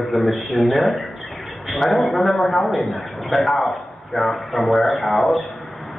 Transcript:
The machinist. I don't remember how we met, but out, down somewhere, out.